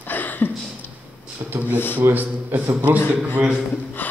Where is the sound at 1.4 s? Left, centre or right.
Right.